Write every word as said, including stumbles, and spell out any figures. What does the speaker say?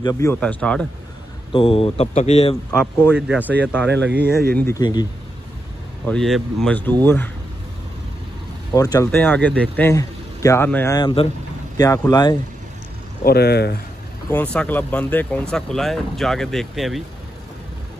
जब भी होता है स्टार्ट तो तब तक ये आपको जैसे ये तारें लगी हैं ये नहीं दिखेंगी। और ये मज़दूर, और चलते हैं आगे, देखते हैं क्या नया है अंदर, क्या खुला है और कौन सा क्लब बंद है, कौन सा खुला है, जाके देखते हैं अभी।